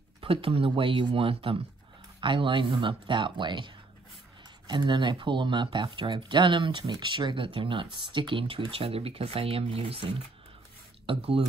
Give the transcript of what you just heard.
Put them the way you want them. I line them up that way. And then I pull them up after I've done them to make sure that they're not sticking to each other, because I am using a glue.